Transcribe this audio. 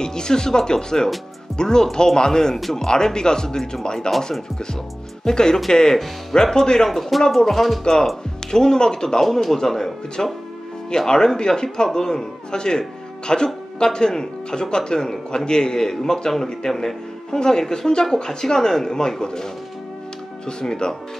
있을 수밖에 없어요. 물론 더 많은 좀 R&B 가수들이 좀 많이 나왔으면 좋겠어. 그러니까 이렇게 래퍼들이랑도 콜라보를 하니까 좋은 음악이 또 나오는 거잖아요. 그쵸? 이 R&B와 힙합은 사실 가족 같은 관계의 음악 장르이기 때문에 항상 이렇게 손잡고 같이 가는 음악이거든. 좋습니다.